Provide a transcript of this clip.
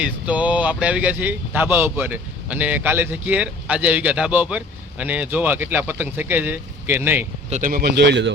તો આપણે આવી ગયા છીએ ધાબા ઉપર અને કાલે છે ખેર, આજે આવી ગયા ધાબા ઉપર અને જોવા કેટલા પતંગ શકે છે કે નહીં, તો તમે પણ જોઈ લેજો.